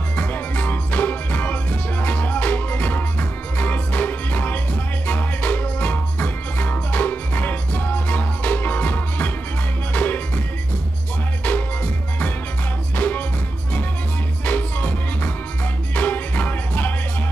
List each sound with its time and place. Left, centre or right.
0.1 s music: left
12.9 s music: left
14.4 s music: left